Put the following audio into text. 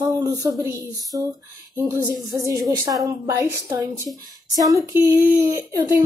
Falando sobre isso, inclusive vocês gostaram bastante, sendo que eu tenho